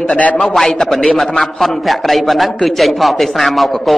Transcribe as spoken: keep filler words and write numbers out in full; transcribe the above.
នធឺណិតមកវាយតែពនាមអាត្មាផុនភក្តីប៉ុណ្ណឹង គឺចេញធម៌ទេសនាមកកក។